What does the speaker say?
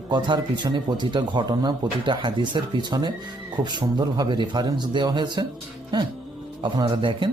কথার পিছনে, প্রতিটা ঘটনা, প্রতিটা হাদিসের পিছনে খুব সুন্দরভাবে রেফারেন্স দেওয়া হয়েছে। হ্যাঁ, আপনারা দেখেন।